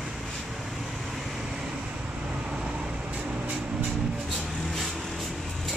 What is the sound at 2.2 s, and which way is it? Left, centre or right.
Vehicle, right.